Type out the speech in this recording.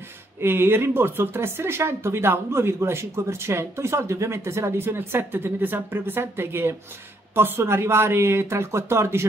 E il rimborso oltre essere 100 vi dà un 2,5%. I soldi ovviamente, se la divisione il 7, tenete sempre presente che possono arrivare tra il 14 e